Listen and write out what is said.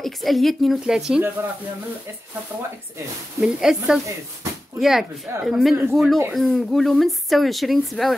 XL هي 32. الجلابه راه فيها من ال S حتى 3 XL. من ال S ياك، من نقولوا من 26.